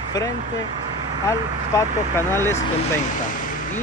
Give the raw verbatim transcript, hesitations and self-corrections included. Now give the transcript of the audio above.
Frente al Pato Canales en venta.